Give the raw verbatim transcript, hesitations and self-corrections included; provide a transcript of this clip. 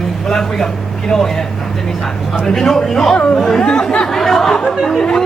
เวลาคุยกับพี่โน่เงี้ยจะมีฉาก เป็นพี่โน่พี่โน่